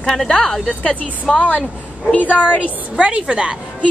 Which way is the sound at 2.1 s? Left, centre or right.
Left.